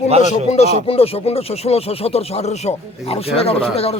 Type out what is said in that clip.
1500, 1500, 1500, 1500, 1600, 1700, 1800, 1800 টাকা, 1800 টাকা।